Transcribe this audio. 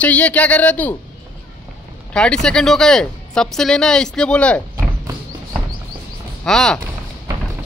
चाहिए, क्या कर रहा है तू? 30 सेकंड हो गए, सबसे लेना है इसलिए बोला है। हाँ।